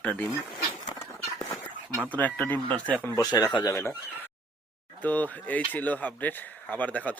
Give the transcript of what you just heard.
একটা ডিম, মাত্র একটা ডিম পারছে, এখন বসায় রাখা যাবে না। তো এই ছিল আপডেট, আবার দেখা।